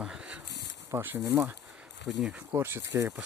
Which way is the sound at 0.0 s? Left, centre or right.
Centre.